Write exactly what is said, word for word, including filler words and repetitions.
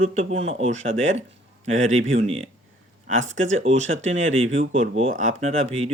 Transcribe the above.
গুরুত্বপূর্ণ ঔষধের রিভিউ নিয়ে। আজকে যে ঔষধটি নিয়ে রিভিউ করব, আপনারা ভিডিও।